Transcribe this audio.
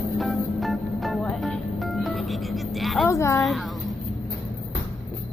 Oh, what? Oh god.